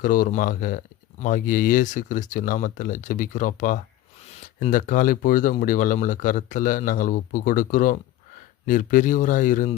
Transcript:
இருக்கிறவருமாக ஆகிய இயேசு கிறிஸ்து நாமத்தில் ஜெபிக்கிறோப்பா. இந்த காலை பொழுது உம்முடைய வல்லமுள்ள கரத்தில் நாங்கள் ஒப்பு கொடுக்கிறோம். நீர் பெரியவராக இருந்து.